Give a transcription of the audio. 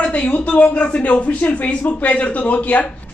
Youth കോൺഗ്രസിന്റെ official Facebook page എടുത്ത് നോക്കിയാൽ.